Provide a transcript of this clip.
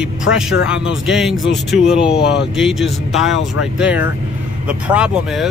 Pressure on those gangs, those two little gauges and dials right there. The problem is